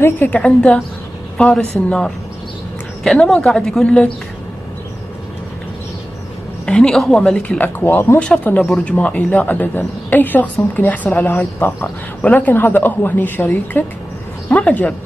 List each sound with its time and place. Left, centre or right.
0.0 s speech: left
0.4 s a woman's voice: centre
3.3 s a woman's voice: centre
6.6 s a woman's voice: centre
7.4 s speech: left
7.8 s speech: left
8.6 s speech: centre